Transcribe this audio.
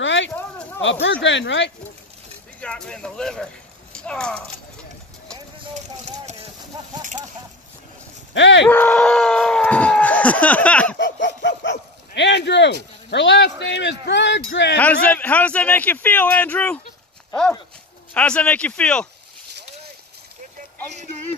Right? Berggren, right? He got me in the liver. Oh. Hey! Andrew! Her last name is Berggren. How does that make you feel, Andrew? Huh? How does that make you feel?